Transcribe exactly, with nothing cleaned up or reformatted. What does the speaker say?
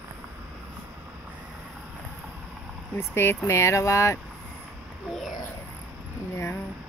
Is Faith mad a lot? Yeah. Yeah.